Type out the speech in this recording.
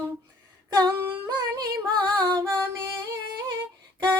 కమ్మని భావమే.